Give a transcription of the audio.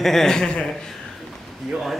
如果我。